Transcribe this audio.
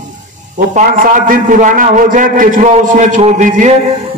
वो 5-7 दिन पुराना हो जाए, केचुआ उसमें छोड़ दीजिए।